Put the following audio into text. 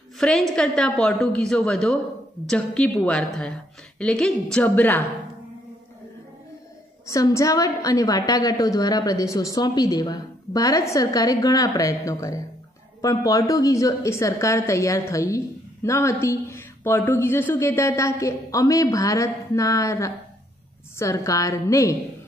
French કરતાં પોર્ટુગીઝો વધુ ઝક્કી પુવાર થયા, એટલે કે જબરા. સમજાવટ અને વાટાઘાટો દ્વારા પ્રદેશો સોંપી દેવા ભારત સરકારે ઘણા પ્રયત્નો કર્યા, પણ પોર્ટુગીઝો એ સરકાર તૈયાર થઈ ન હતી. પોર્ટુગીઝો શું કહેતા હતા કે અમે ભારતના સરકારને